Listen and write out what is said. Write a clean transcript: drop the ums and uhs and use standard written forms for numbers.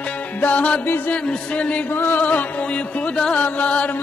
Daha bizim Siligo uykudalar mı?